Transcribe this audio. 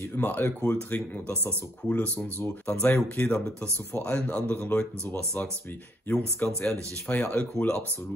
Immer Alkohol trinken und dass das so cool ist und so, dann sei okay damit, dass du vor allen anderen Leuten sowas sagst wie: Jungs, ganz ehrlich, ich feiere Alkohol absolut.